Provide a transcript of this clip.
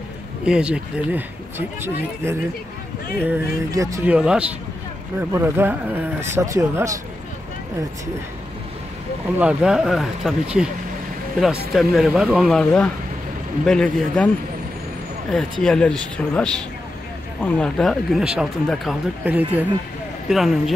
Yiyecekleri, içecekleri getiriyorlar ve burada satıyorlar. Evet, onlar da tabii ki biraz sistemleri var. Onlar da belediyeden evet yerler istiyorlar. Onlar da güneş altında kaldık. Belediyenin bir an önce